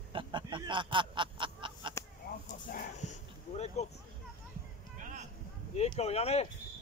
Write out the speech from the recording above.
Добре, Коц. И Калояне!